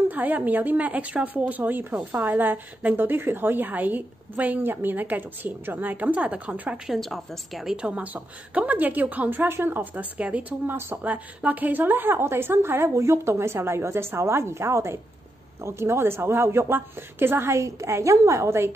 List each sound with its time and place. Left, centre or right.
0.1 s a woman's voice: right
6.9 s a woman's voice: centre
7.7 s a woman's voice: centre; by 17.6 s right
17.6 s a woman's voice: right